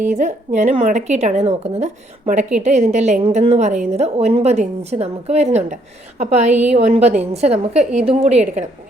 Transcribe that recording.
ഇത് ഞാൻ മടക്കിയിട്ടാണ് നോക്കുന്നത്. മടക്കിയിട്ട് ഇതിന്റെ ലെങ്ത് എന്ന് പറയുന്നത് 9 ഇഞ്ച് നമുക്ക് വരുന്നുണ്ട്. അപ്പോൾ ഈ 9 ഇഞ്ച് നമുക്ക് ഇതും കൂടി എടുക്കണം.